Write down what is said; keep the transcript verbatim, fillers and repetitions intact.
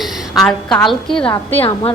আর কালকে রাতে আমার।